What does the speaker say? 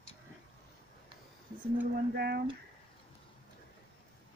There's another one down.